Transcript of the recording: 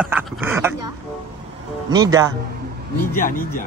Nida. Nija, Nija.